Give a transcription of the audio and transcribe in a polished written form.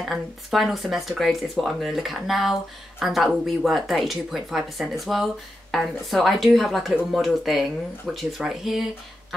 And final semester grades is what I'm going to look at now, and that will be worth 32.5% as well. So I do have like a little model thing, which is right here.